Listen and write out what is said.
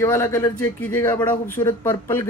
ये वाला colour check कीजिएगा, बड़ा खूबसूरत पर्पल।